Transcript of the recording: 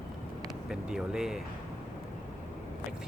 เป็น Deore Active.